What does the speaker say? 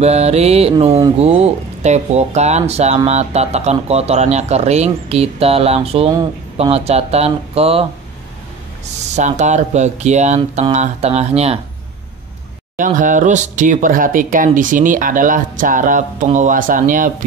Sembari nunggu tebokan sama tatakan kotorannya kering, kita langsung pengecatan ke sangkar bagian tengah-tengahnya. Yang harus diperhatikan di sini adalah cara penguasannya.